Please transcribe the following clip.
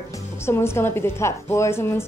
Someone's gonna be the clap boy, someone's